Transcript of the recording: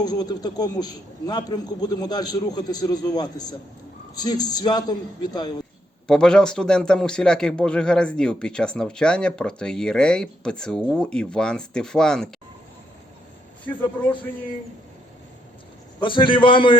Продовжувати в такому ж напрямку, будемо далі рухатися і розвиватися. Всіх з святом вітаю! Побажав студентам усіляких божих гараздів під час навчання протоїрей ПЦУ Іван Стефанків. Всі запрошені, Василь Іванович.